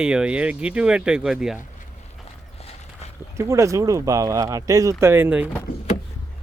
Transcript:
అయ్యో, ఏ గిటు పెట్టు కొద్దిగా. ఇటు కూడా చూడు బావా, అట్టే చూస్తావేందో.